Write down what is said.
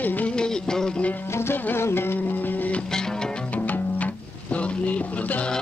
Doodni furtaange.